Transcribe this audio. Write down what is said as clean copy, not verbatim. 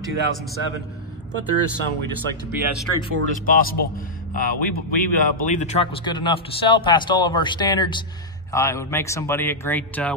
2007, but there is some. We just like to be as straightforward as possible. We believe the truck was good enough to sell, passed all of our standards. It would make somebody a great